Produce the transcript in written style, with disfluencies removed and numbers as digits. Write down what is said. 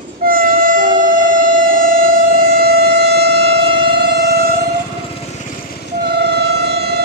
(no speech)